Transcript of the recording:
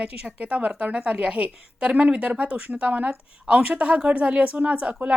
शक्यता वर्तवण्यात आली आहे. दरम्यान विदर्भात उष्णतामानात अंशतः घट झाली असून आज अकोला.